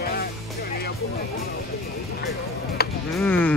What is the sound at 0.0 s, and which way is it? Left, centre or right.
Music, left.